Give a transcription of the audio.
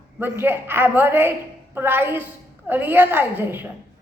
म्हणजे average price realisation.